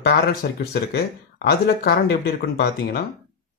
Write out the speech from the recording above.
Parallel circuits இருக்குது. அதில் current எப்படி இருக்குன்னு பார்த்தீங்கன்னா,